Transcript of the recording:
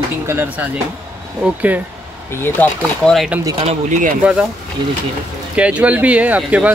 तीन कलर्स आ जाएंगे। ओके। ये तो आपको एक और आइटम दिखाना भूल ही गया मैं। बताओ। ये देखिए, कैजुअल भी है आपके पास।